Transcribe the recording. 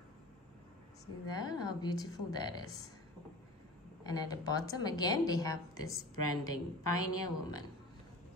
See that? How beautiful that is. And at the bottom again, they have this branding, Pioneer Woman.